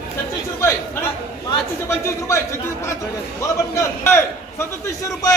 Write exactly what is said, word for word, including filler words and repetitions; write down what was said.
छत्तीसशे रुपये, छत्तीसशे पंचवीस रुपये, छत्तीस पाच, बोला पटकन. सदतीसशे रुपये.